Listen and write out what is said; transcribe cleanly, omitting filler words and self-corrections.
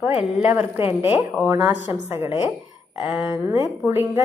അപ്പോൾ എല്ലാവർക്കും എന്റെ ഓണാശംസകൾ. ഇന്ന് പുളിങ്ക.